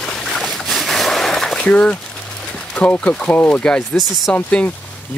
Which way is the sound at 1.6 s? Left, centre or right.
Centre.